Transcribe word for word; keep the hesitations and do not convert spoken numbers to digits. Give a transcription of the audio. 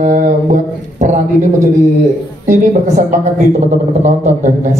Buat peran ini menjadi ini berkesan banget di teman-teman penonton, Teh Ines.